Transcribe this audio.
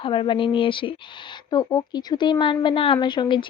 খাবার বানিয়ে নিয়ে আসি। তো ও কিছুতেই মানবে না আমার সঙ্গে।